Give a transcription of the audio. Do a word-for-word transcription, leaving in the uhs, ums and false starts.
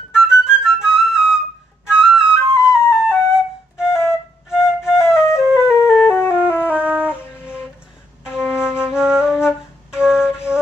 (no speech)